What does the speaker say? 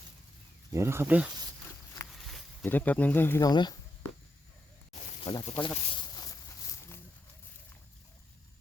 เดี๋ยวนะครับเด้อ เดี๋ยวได้แป๊บหนึงเด้อพี่น้องเด้อ ขออนุญาตก่อนนะครับ